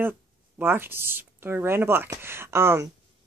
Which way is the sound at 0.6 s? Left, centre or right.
Right.